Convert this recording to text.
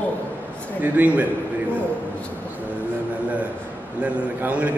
Doing well, very well. எல்லாம் நல்ல, எல்லாம் நல்லா இருக்கு. அவங்களுக்கு.